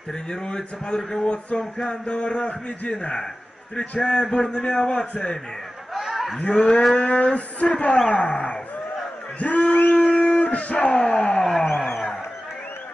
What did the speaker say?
Тренируется под руководством Кандова Рахмедина. Встречаем бурными овациями. Юсупов Дилшод!